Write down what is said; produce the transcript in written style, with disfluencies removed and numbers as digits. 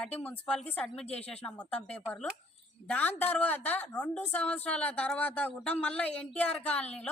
కట్టి మున్సిపాలిటీకి సబ్మిట్ చేసేసినాం మొత్తం పేపర్లు. దాని తర్వాత 2 సంవత్సరాల తర్వాత కూడా మళ్ళీ ఎన్టీఆర్ కాలనీలో.